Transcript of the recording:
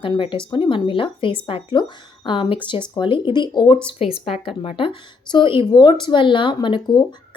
పక్కన పెట్టేసుకొని మనం ఇలా ఫేస్ ప్యాక్లో మిక్స్ చేసుకోవాలి. ఇది oats face pack అనమాట. సో ఈ ఓట్స్ వల్ల మనకు